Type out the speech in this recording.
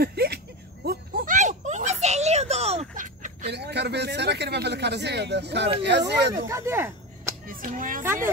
Ai, você é lindo! Quero ver, será que ele vai fazer cara azeda? Cara, é azedo. Cadê? Esse não é azedo. Cadê?